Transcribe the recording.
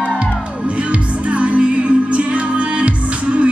Не устали, тело рисует.